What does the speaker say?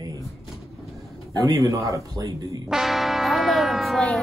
You don't even know how to play, do you? I don't know how to play.